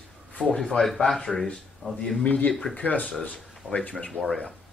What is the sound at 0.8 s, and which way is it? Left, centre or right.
Speech, centre.